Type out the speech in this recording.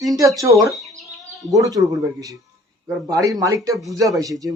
তিনটা চোর গরু চুর করবার গেছে। এবার বাড়ির মালিকটা বুঝা পাইছে যে।